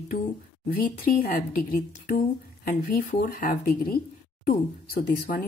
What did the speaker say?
2, V3 have degree 2 and V4 have degree 2. So this one